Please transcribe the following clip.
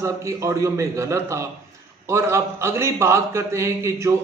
साहब की ऑडियो में गलत था। और अब अगली बात करते हैं कि जो